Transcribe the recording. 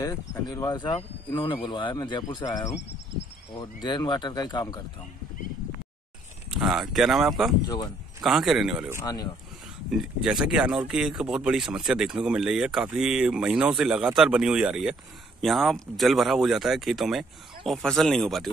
खंडेलवाल साहब, इन्होंने बुलवाया। मैं जयपुर से आया हूँ और ड्रेन वाटर का ही काम करता हूँ। हाँ, क्या नाम है आपका? जोगन। कहाँ के रहने वाले हो? आन्योर। जैसा कि आनौर की एक बहुत बड़ी समस्या देखने को मिल रही है, काफी महीनों से लगातार बनी हुई आ रही है। यहाँ जल भराव हो जाता है खेतों में और फसल नहीं हो पाती।